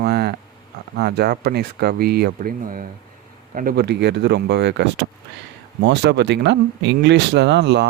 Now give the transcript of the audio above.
நான் ஜாப்பனீஸ் கவி அப்படின்னு கண்டுபிடிக்கிறது ரொம்பவே கஷ்டம். மோஸ்ட்டாக பார்த்திங்கன்னா இங்கிலீஷில் தான்.